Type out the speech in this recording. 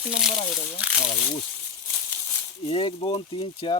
Number आहे त्याचा. हो, ऊस 1, 2, 3, 4.